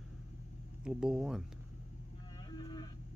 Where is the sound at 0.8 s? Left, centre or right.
Centre.